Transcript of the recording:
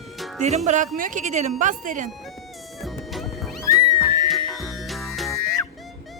Derin bırakmıyor ki gidelim. Bas Derin.